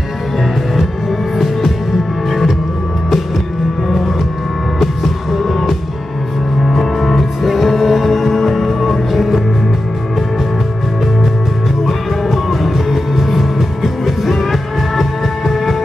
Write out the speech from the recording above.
Without you. No, I don't wanna live without.